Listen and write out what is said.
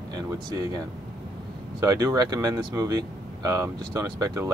and would see again. So I do recommend this movie. Just don't expect to